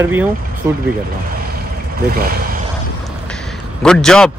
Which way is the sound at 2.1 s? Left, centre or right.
Right.